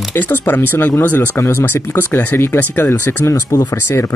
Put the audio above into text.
Estos para mí son algunos de los cameos más épicos que la serie clásica de los X-Men nos pudo ofrecer, pero